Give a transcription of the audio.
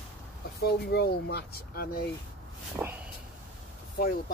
A foam roll mat and a foil.